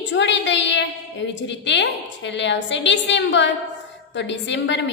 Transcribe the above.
જોડી દઈએ. એવી જ રીતે છેલ્લે આવશે ડિસેમ્બર. તો ડિસેમ્બર.